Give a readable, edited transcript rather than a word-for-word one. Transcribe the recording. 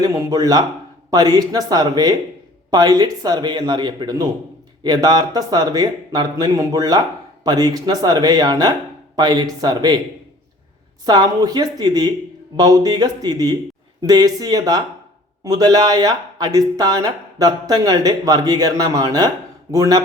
മുമ്പുള്ള പരീക്ഷണ survey pilot survey എന്നറിയപ്പെടുന്നു. യഥാർത്ഥ സർവേ നടത്തുന്നതിന് മുമ്പുള്ള പരീക്ഷണ സർവേയാണ് പൈലറ്റ് സർവേ. സാമൂഹ്യ സ്ഥിതി, ഭൗതിക സ്ഥിതി, ദേശീയത മുതലായ അടിസ്ഥാന ദത്തങ്ങളുടെ വർഗീകരണമാണ്. ഗുണ.